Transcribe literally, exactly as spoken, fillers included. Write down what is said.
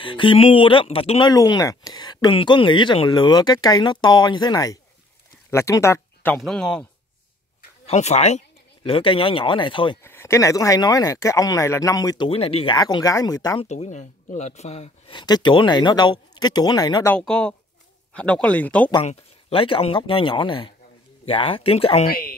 Khi mua đó, và tôi nói luôn nè, đừng có nghĩ rằng lựa cái cây nó to như thế này là chúng ta trồng nó ngon. Không phải, lựa cây nhỏ nhỏ này thôi. Cái này tôi hay nói nè, cái ông này là năm mươi tuổi này đi gả con gái mười tám tuổi nè, nó lệch pha. Cái chỗ này nó đâu, cái chỗ này nó đâu có đâu có liền tốt bằng lấy cái ông ngốc nhỏ nhỏ nè, gả kiếm cái ông.